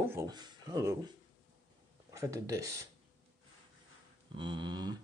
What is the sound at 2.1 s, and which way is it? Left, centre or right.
Speech, centre.